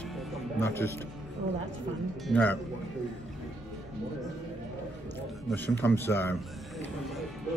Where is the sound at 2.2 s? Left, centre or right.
Centre.